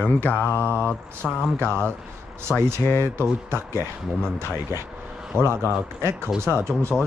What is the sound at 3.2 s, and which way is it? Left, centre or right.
Speech, right.